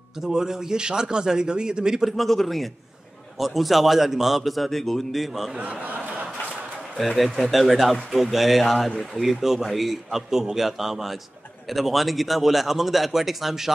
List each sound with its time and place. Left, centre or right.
0.2 s speech: centre
2.0 s a man's voice: centre
5.6 s a sound: right
7.0 s a man's voice: centre